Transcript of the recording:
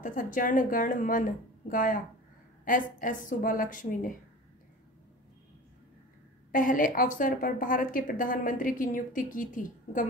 तथा जन गण मन गाया SS Subbulakshmi ने। पहले अवसर पर भारत के प्रधानमंत्री की नियुक्ति की थी।